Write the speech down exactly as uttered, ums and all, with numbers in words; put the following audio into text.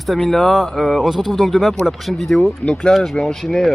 Termine là, euh, on se retrouve donc demain pour la prochaine vidéo. Donc là je vais enchaîner.